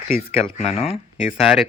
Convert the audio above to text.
తీసుకెళ్తున్నాను. ఈసారి.